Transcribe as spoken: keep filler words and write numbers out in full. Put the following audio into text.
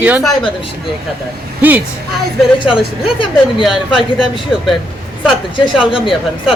Hiç saymadım şimdiye kadar. Hiç. Ha, ezbere çalıştım. Zaten benim yani fark eden bir şey yok ben. Sattıkça şalgam yaparım.